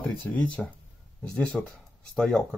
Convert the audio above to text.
Смотрите, видите, здесь вот стоял.